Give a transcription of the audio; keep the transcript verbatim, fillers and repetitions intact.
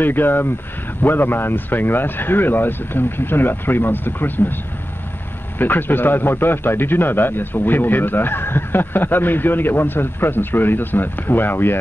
Big um, weatherman's thing, that. Do you realise that um, it's only about three months to Christmas? Bit, Christmas Day is my birthday, did you know that? Hint, Yes, well, we all hint. know that. That means you only get one set of presents, really, doesn't it? Well, yeah.